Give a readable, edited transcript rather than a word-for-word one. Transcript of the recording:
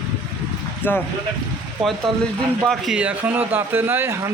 যা 45 দিন বাকি, এখনও দাঁতে নাই।